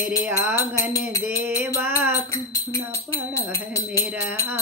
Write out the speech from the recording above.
मेरे आंगन देवा, खूना पड़ा है मेरा।